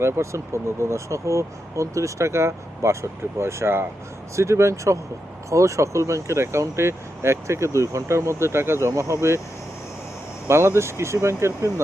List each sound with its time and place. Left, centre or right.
0.0 s speech: right
10.5 s speech: right